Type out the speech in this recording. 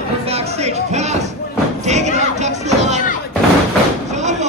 Backstage pass. Dagenhart ducks the line.